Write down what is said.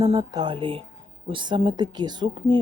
На талії. Ось саме такі сукні.